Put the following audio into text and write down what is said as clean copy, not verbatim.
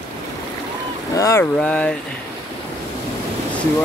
All right. See where